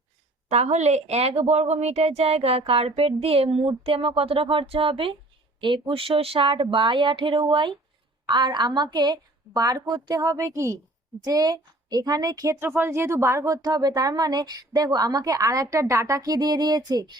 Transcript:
তাহলে 1 বর্গমিটার জায়গা কার্পেট দিয়ে মুড়তে আমার কতটা খরচা হবে? 2160 by 18 Y. আর আমাকে বার করতে হবে কি, যে এখানে ক্ষেত্রফল যেহেতু বার করতে হবে, তার মানে দেখো আমাকে আর একটা ডাটা কি দিয়ে দিয়েছে?